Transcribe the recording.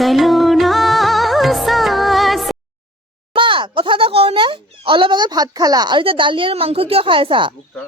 মা, কথা এটা কওনে? অলপ আগত ভাত খালা আৰু এতিয়া দালি আৰু মাংস কিয় খাই আছা?